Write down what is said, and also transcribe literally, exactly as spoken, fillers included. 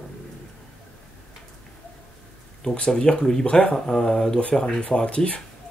Donc ça veut dire que le libraire euh, doit faire un effort actif.